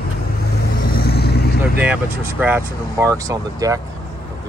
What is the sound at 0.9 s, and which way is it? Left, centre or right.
Vehicle, left.